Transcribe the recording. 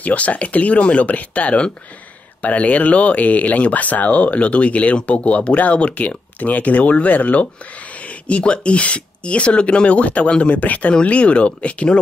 Llosa. Este libro me lo prestaron para leerlo el año pasado. Lo tuve que leer un poco apurado porque tenía que devolverlo. Y eso es lo que no me gusta cuando me prestan un libro, es que no lo